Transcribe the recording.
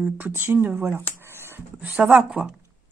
Poutine, voilà. Ça va, quoi.